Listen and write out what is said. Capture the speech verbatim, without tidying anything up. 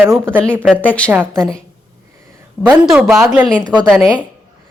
ರೂಪದಲ್ಲಿ ಪ್ರತ್ಯಕ್ಷ ಆಗ್ತಾನೆ. ಬಂದು ಬಾಗ್ಲಲ್ಲಿ ನಿಂತ್ಕೋತಾನೆ.